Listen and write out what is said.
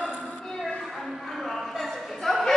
Here, I'm wrong. That's okay. It's okay.